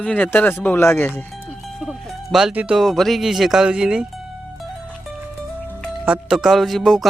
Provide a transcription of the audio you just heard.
કાળુજીને તરસ બહુ લાગે છે. બાલટી તો ભરી ગઈ છે કાળુજીની. આજ તો કાળુજી બહુ.